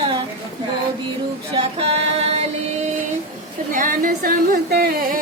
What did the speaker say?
बोधी वृक्षाखाली ज्ञान समते.